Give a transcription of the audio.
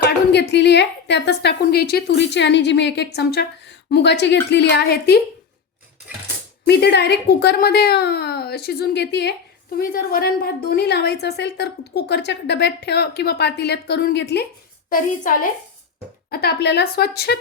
काढून घेतलेली आहे, त्यातच टाकून घ्यायची तुरीची आणि जी मी एक एक चमचा मुगाची घेतलेली आहे ती मी ते डायरेक्ट कुकरमध्ये शिजून घेते आहे. तुम्ही जर वरण भात दोन्ही लावायचं असेल तर कुकरच्या डब्यात ठेव किंवा पातेल्यात करून घेतली तरी चालेल. आता आपल्याला स्वच्छ